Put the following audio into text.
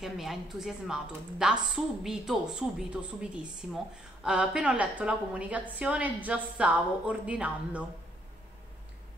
Che mi ha entusiasmato da subito, subito, subitissimo. Appena ho letto la comunicazione già stavo ordinando.